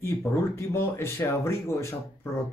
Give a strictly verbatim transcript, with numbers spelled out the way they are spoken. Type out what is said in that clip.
Y por último, ese abrigo, esa protección.